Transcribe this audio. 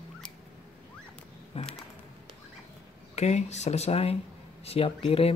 Nah, oke, selesai, siap kirim.